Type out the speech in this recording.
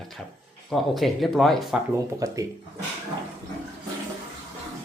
นะครับ ก็โอเค เรียบร้อยฝัดลงปกติ